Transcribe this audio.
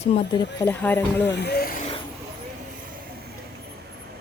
മധുര പലഹാരങ്ങളുമാണ്.